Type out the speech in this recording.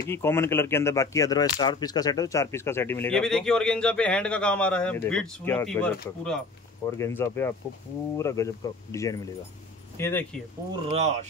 Common colour के अंदर, बाकी अदरवाइज 4 पीस का सेट है तो 4 पीस का सेट ही मिलेगा। ये भी देखिए ऑर्गेन्जा पे हैंड का काम आ रहा है, बीड्स मोती वर्क पूरा। ऑर्गेन्जा पे आपको पूरा गजब का डिजाइन मिलेगा। ये देखिए पूरा।